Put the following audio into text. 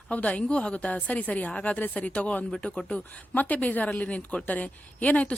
ಹೌದಾ, ಹಿಂಗೂ ಆಗುತ್ತಾ, ಸರಿ ಸರಿ ಹಾಗಾದ್ರೆ ಸರಿ ತಗೋ ಅಂದ್ಬಿಟ್ಟು ಕೊಟ್ಟು ಮತ್ತೆ ಬೇಜಾರಲ್ಲಿ ನಿಂತ್ಕೊಳ್ತಾನೆ. ಏನಾಯ್ತು?